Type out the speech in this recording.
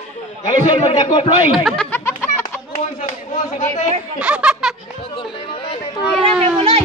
Kalison magdakop, Loy.